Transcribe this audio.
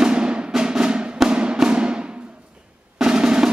(no speech)